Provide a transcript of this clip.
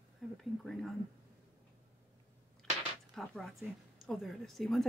I have a pink ring on. It's a paparazzi. Oh, there it is. See, once